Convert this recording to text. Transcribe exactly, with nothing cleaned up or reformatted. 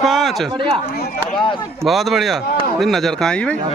पाँच, बहुत बढ़िया। नजर कहाँ आई भाई?